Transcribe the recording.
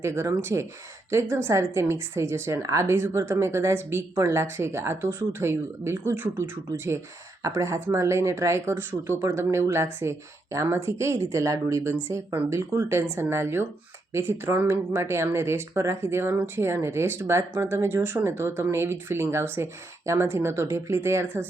ગરમ છે તો એકદમ સારી રીતે મિક્સ થઈ જશે. અને આ બેઝ ઉપર તમે કદાચ બીક પણ લાગશે કે આ તો શું થયું, બિલકુલ છૂટું છૂટું છે. આપણે હાથમાં લઈને ટ્રાય કરશું તો પણ તમને એવું લાગશે કે આમાંથી કઈ રીતે લાડુડી બનશે, પણ બિલકુલ ટેન્શન ના લ્યો. 2થી 3 મિનિટ માટે આમને રેસ્ટ પર રાખી દેવાનું છે અને રેસ્ટ બાદ પણ તમે જોશો ને તો તમને એવી જ ફિલિંગ આવશે કે આમાંથી ન તો ઢેફલી તૈયાર થશે.